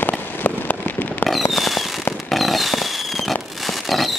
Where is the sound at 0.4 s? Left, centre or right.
Left.